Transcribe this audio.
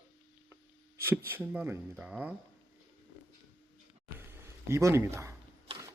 17만원입니다. 2번입니다.